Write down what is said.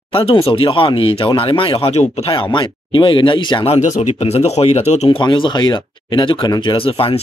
但是这种手机的话，你假如拿来卖的话就不太好卖，因为人家一想到你这手机本身是灰的，这个中框又是黑的，人家就可能觉得是翻。